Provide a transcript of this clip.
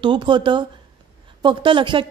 तूप होतं. फक्त लक्षात.